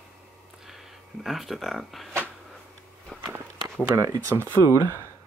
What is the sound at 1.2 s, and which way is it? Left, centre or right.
Speech, centre.